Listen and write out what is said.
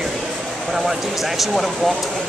What I want to do is I actually want to walk toward